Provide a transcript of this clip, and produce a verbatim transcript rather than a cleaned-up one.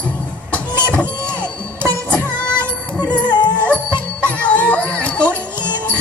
นี่พี่เป็นชายหรือเป็นเต่า เป็นตุ๊ด ยิง